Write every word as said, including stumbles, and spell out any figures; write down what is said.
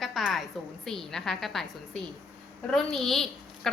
กระต่าย ศูนย์สี่ นะคะ กระต่าย ศูนย์สี่ รุ่นนี้